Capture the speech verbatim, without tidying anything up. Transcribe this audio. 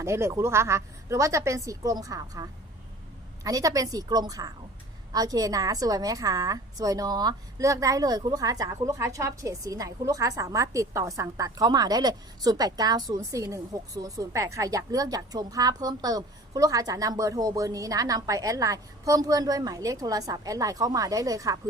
ได้เลยคุณลูกค้าคะหรือว่าจะเป็นสีกรมขาวคะ อันนี้จะเป็นสีกรมขาว โอเคนะ สวยไหมคะ สวยเนาะเลือกได้เลยคุณลูกค้าจ๋าคุณลูกค้าชอบเฉดสีไหน คุณลูกค้าสามารถติดต่อสั่งตัดเข้ามาได้เลย ศูนย์ แปด เก้า ศูนย์ สี่ หนึ่ง หก ศูนย์ ศูนย์ แปด ค่ะอยากเลือกอยากชมภาพเพิ่มเติม คุณลูกค้าจ๋านำเบอร์โทรเบอร์นี้นะนำไป add ไลน์เพิ่มเพื่อนด้วยหมายเลขโทรศัพท์ add ไลน์เข้ามาได้เลยค่ะ